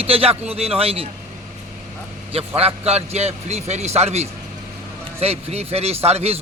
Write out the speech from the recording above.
যা কোনোদিন হয়নি যে ফরাক্কার যে free ferry service, সেই free ferry service.